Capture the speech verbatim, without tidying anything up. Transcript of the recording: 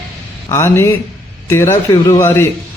आणि तेरा फेब्रुवारी.